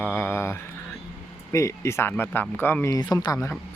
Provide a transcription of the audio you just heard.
นี่อีสานมาตำก็มีส้มตำนะครับ